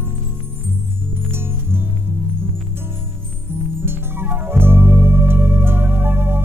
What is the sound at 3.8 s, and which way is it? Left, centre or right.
Music, right.